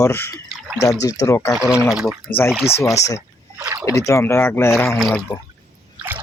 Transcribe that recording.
যার তো রক্ষা করন লাগবো, যাই কিছু আছে এটি তো আমরা আগলায় রাখুন লাগবো।